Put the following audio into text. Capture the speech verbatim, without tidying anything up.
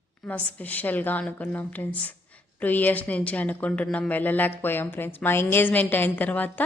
మా స్పెషల్గా అనుకున్నాం friends. Two years నుంచి అనుకుంటున్నాం, వెళ్ళలేకపోయాం ఫ్రెండ్స్. మా ఎంగేజ్మెంట్ అయిన తర్వాత.